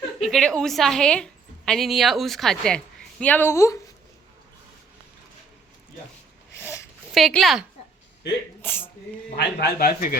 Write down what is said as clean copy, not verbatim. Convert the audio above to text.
इकडे ऊस आहे आणि निया ऊस खाते आहे. निया, बघू, फेकला. बाहेर बाहेर बाहेर फेकायचं.